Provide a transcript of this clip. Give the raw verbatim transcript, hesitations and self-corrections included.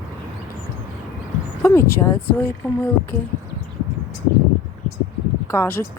Помічають свої помилки, кажуть.